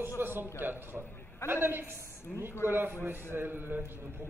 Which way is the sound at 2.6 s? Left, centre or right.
Right.